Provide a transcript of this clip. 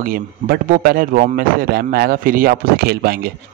Game, but वो पहले रोम में से रैम में आएगा फिर ही आप उसे खेल पाएंगे।